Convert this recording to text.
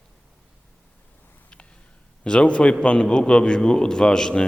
Zaufaj Panu Bogu, abyś był odważny.